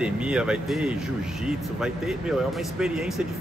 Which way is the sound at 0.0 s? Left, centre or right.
Centre.